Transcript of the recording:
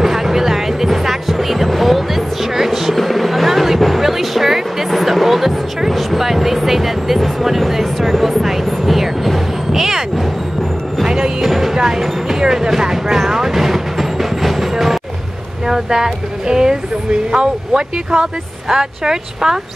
Tagbilaran. This is actually the oldest church. I'm not really sure if this is the oldest church, but they say that this is one of the historical sites here. And I know you guys hear the background. So, no, that is, oh, what do you call this church, Pa?